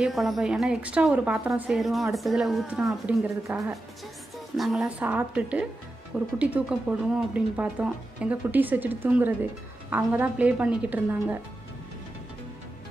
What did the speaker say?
குழம்பு, ஏன்னா எக்ஸ்ட்ரா ஒரு பாத்திரம் சேரும் அடுத்ததில் ஊற்றினோம் அப்படிங்கிறதுக்காக. நாங்களாம் சாப்பிட்டுட்டு ஒரு குட்டி தூக்கம் போடுவோம் அப்படின்னு பார்த்தோம். எங்கள் குட்டீஸ் வச்சுட்டு தூங்குறது, அவங்க தான் ப்ளே பண்ணிக்கிட்டு இருந்தாங்க.